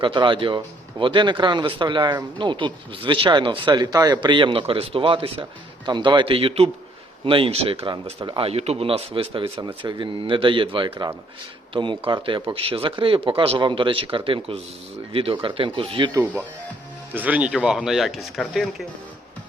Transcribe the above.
Радіо в один екран виставляємо. Ну, тут, звичайно, все літає, приємно користуватися. Там давайте YouTube на інший екран виставляємо. А, YouTube у нас виставиться на це, він не дає два екрани. Тому карти я поки що закрию. Покажу вам, до речі, відеокартинку з YouTube. Зверніть увагу на якість картинки.